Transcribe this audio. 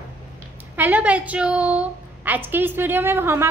Hello बच्चों, आज के इस वीडियो में हम।